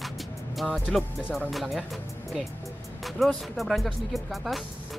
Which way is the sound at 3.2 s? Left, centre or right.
Centre.